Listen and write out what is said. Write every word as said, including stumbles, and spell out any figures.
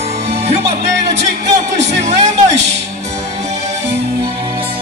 Rio Madeira de Encantos e Lendas.